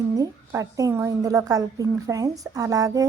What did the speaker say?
పట్టి ఇందులో కలిపింది ఫ్రెండ్స్. అలాగే.